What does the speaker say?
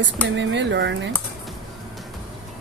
Espremer melhor, né?